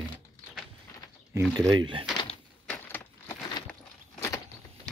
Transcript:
Increíble.